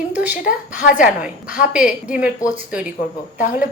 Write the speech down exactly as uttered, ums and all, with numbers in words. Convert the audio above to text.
কিন্তু সেটা ভাজা নয়, ভাপে ডিমের পোচ তৈরি করব। তাহলে।